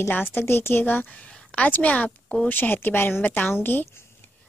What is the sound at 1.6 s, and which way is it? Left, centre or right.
Speech, left.